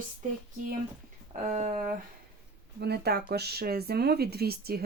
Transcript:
Ось такі, вони також зимові, 200.